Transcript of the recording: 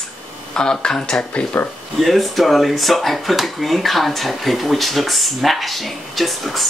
contact paper. Yes, darling. So I put the green contact paper, which looks smashing. It just looks